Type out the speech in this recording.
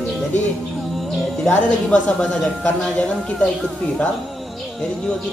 Jadi tidak ada lagi bahasa-bahasa karena jangan kita ikut viral. Jadi juga kita.